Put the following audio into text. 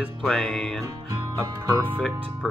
Is playing a perfect.